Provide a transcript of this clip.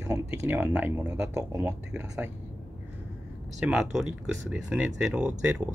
基本的にはないものだと思ってください。そしてマトリックスですね。00。